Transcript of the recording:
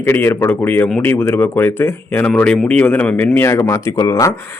அடிக்கடி ஏற்படக்கூடிய முடி உதிர்வை குறைத்து நம்மளுடைய முடியை வந்து நம்ம மென்மையாக மாற்றிக்கொள்ளலாம்.